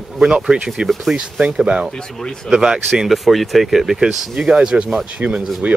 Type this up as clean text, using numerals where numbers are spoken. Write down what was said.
We're not preaching to you, but please think about the vaccine before you take it, because you guys are as much humans as we